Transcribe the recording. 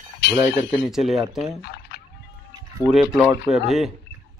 ढुलाई करके नीचे ले आते हैं। पूरे प्लॉट पे अभी।